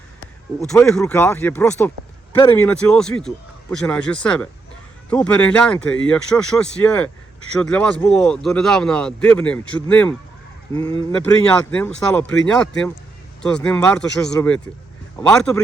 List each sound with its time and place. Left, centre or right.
0.6 s a man's voice: centre